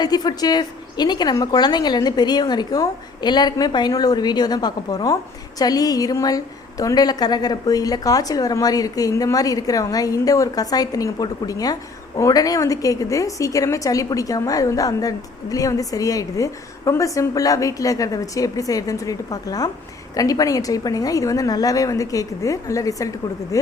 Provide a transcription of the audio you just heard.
Healthy food chef. இன்றைக்கி நம்ம குழந்தைங்கள்லேருந்து பெரியவங்க வரைக்கும் எல்லாருக்குமே பயனுள்ள ஒரு வீடியோ தான் பார்க்க போகிறோம். சளி, இருமல், தொண்டையில் கரகரப்பு, இல்லை காய்ச்சல் வர மாதிரி இருக்குது, இந்த மாதிரி இருக்கிறவங்க இந்த ஒரு கஷாயத்தை நீங்கள் போட்டு குடிங்க. உடனே வந்து கேட்குது. சீக்கிரமே சளி பிடிக்காமல் அது வந்து அந்த இதுலேயே வந்து சரியாயிடுது. ரொம்ப சிம்பிளாக வீட்டில் இருக்கிறத வச்சு எப்படி செய்கிறதுன்னு சொல்லிட்டு பார்க்கலாம். கண்டிப்பாக நீங்கள் ட்ரை பண்ணுங்கள். இது வந்து நல்லாவே வந்து கேட்குது, நல்ல ரிசல்ட் கொடுக்குது.